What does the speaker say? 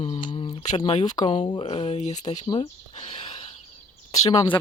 Przed majówką jesteśmy. Trzymam za